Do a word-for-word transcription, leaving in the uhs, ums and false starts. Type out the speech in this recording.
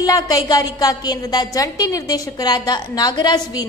ಜಿಲ್ಲಾ ಕೈಗಾರಿಕಾ ಕೇಂದ್ರದ ಜಂಟಿ ನಿರ್ದೇಶಕರಾದ ನಾಗರಾಜ್ ವಿ.